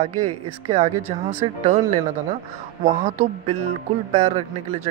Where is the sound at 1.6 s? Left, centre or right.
Right.